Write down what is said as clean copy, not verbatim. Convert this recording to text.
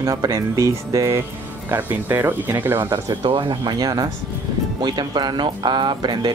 Un aprendiz de carpintero y tiene que levantarse todas las mañanas muy temprano a aprender.